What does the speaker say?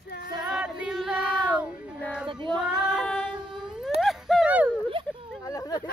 Sa dilaw na buwan.